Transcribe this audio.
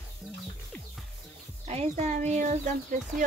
Ahí están, amigos, tan preciosos.